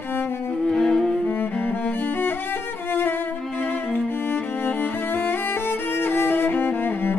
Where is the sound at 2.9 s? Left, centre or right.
Left.